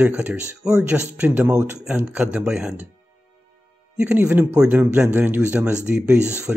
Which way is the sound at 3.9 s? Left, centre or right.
Centre.